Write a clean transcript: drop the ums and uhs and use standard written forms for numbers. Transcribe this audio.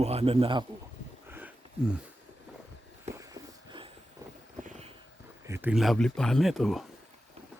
Iwanan na ako. Ito yung Lovely Planet, oh.